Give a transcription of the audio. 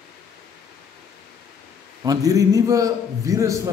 Want hierdie nuwe virus wat